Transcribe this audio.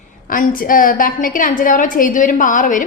Back നെക്കിന് 5.5 ചെയ്തു വരുമ്പോൾ 6 വരും.